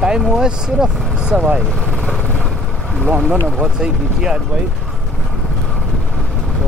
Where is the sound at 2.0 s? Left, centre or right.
Centre.